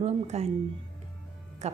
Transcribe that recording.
ร่วมกัน กับ